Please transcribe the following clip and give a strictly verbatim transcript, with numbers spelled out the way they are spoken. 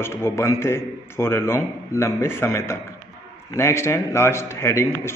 वो बंद थे, for a long, लंबे समय तक। Next and last heading.